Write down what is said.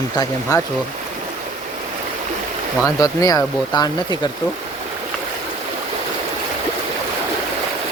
થાય એમ હાચું, વાંધો જ નહીં આવે, બહુ તાણ નથી કરતું.